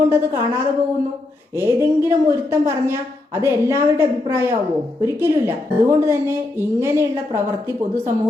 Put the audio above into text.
കൊണ്ടത് കാണാതെ പോകുന്നു? ഏതെങ്കിലും ഒരുത്തൻ പറഞ്ഞാൽ അത് എല്ലാവരുടെ അഭിപ്രായമാവോ? ഒരിക്കലുമില്ല. അതുകൊണ്ട് തന്നെ ഇങ്ങനെയുള്ള പ്രവൃത്തി പൊതുസമൂഹ.